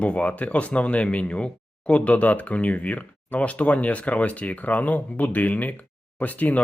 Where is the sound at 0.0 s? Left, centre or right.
Left.